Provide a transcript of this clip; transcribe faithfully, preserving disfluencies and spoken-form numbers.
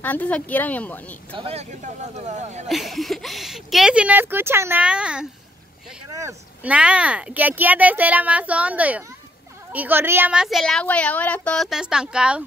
Antes aquí era bien bonito. ¿Qué si no escuchan nada? ¿Qué querés? Nada, que aquí antes era más hondo yo. Y corría más el agua y ahora todo está estancado.